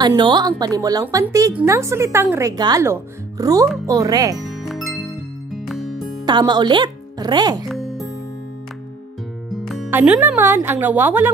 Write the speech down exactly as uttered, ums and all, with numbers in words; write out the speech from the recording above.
Ano ang panimulang pantig ng salitang regalo? Ru o re? Tama ulit, re. Ano naman ang nawawalang